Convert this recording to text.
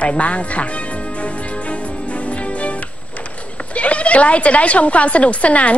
ไรบ้างค่ะ ใกล้จะได้ชมความสนุกสนาน